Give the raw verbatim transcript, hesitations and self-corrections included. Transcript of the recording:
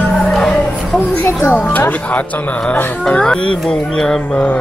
어, 해줘. 저기 다 왔잖아. 빨리. 뭐, 우미야, 엄마.